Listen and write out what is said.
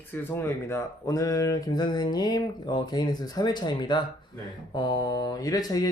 송혁입니다. 오늘 김 선생님 개인 레슨 3회차입니다. 네. 1회차,